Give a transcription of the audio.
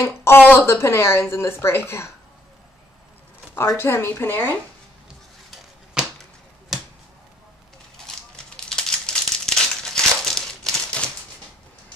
All of the Panarins in this break. Artemi Panarin.